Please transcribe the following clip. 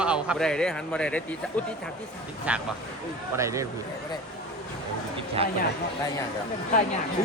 เอาครับ บ่ได้เด้หันบ่ได้ได้ตีฉากอุ้ยตีฉากตีฉาก ติดฉากบ่บ่ได้เด้อพี่ บ่ได้ ติดฉาก ได้ยาก ได้ยากครับ ได้ยาก